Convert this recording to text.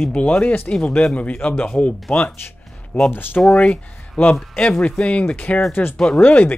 The bloodiest Evil Dead movie of the whole bunch. Loved the story, loved everything, the characters, but really the